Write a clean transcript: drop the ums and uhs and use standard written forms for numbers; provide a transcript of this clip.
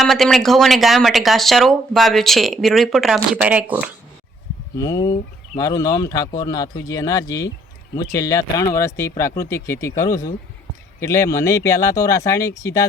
તેમણે ઘઉં અને ગાયો માટે ઘાસચારો વાવ્યો છે. Bureau report, Ramjibhai Raikor. મારું નામ ઠાકોર નાથુજી અનારજી. હું છેલ્લા 3 વર્ષથી પ્રાકૃતિક ખેતી કરું છું. એટલે મને પહેલાં તો રાસાયણિક સીધા.